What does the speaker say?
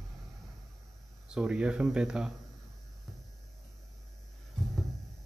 Sorry, FM पे था।